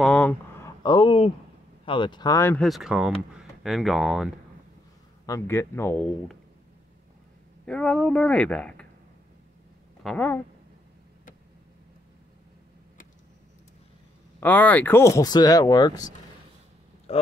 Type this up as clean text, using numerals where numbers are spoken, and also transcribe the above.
Long. Oh, how the time has come and gone. I'm getting old. Here's my little mermaid back. Come on. All right, cool. So that works.